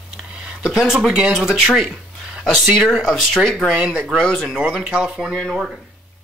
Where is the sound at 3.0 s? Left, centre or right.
Centre.